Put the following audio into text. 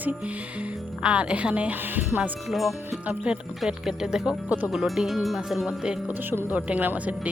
আর এখানে মাছগুলো পেট পেট কেটে দেখো কতগুলো ডিম মাছের মধ্যে, কত সুন্দর ট্যাংরা মাছের ডিম।